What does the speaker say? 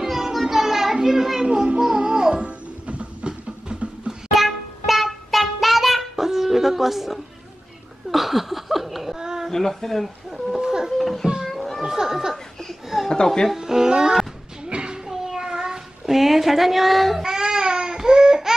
거잖아. TV 보고. 딱딱딱따닥. 왜 갖고 왔어? 일로 와, 일로. 갔다 올게. 응. 안녕하세요. 네, 잘 다녀와.